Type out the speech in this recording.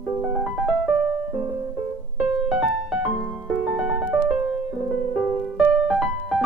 (no speech)